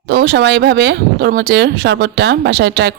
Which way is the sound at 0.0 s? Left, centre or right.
Right.